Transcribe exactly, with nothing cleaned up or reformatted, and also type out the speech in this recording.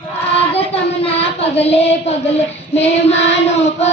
સ્વાગતમના પગલે પગલે મહેમાનો.